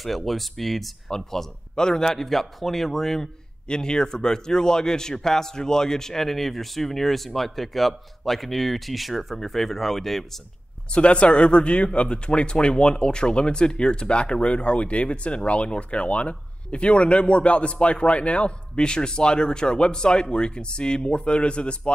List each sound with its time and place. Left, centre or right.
0.0 s a man's voice: centre
3.6 s a man's voice: centre
10.9 s a man's voice: left